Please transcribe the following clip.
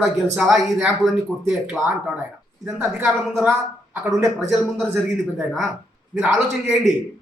గెలిచాలా, ఈ ర్యాంపులన్నీ కొడితే ఎట్లా అంటాడు ఆయన. ఇదంతా అధికారుల ముందర, అక్కడ ఉండే ప్రజల ముందర జరిగింది పెద్ద ఆయన. మీరు ఆలోచన చేయండి.